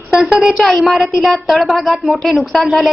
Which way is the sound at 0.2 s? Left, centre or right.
Centre.